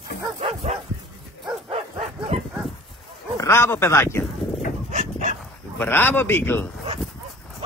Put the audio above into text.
Μπράβο, παιδάκια. Μπράβο, Μπίγκλ.